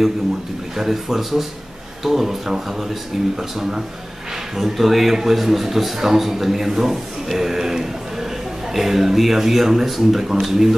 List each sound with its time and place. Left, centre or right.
0.7 s a man's voice: centre